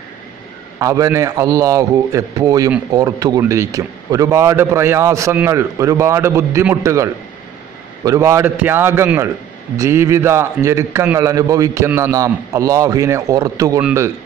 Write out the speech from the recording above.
അവനെ അള്ളാഹു എപ്പോഴും ഓർത്തുകൊണ്ടിരിക്കും. ഒരുപാട് പ്രയാസങ്ങൾ, ഒരുപാട് ബുദ്ധിമുട്ടുകൾ, ഒരുപാട് ത്യാഗങ്ങൾ, ജീവിത ഞെരുക്കങ്ങൾ അനുഭവിക്കുന്ന നാം അള്ളാഹുവിനെ ഓർത്തുകൊണ്ട്.